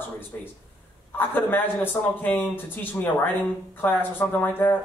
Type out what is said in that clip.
Space. I could imagine if someone came to teach me a writing class or something like that.